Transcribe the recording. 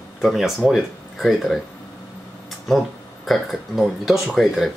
Кто меня смотрит, хейтеры. Ну, как, ну, не то, что хейтеры.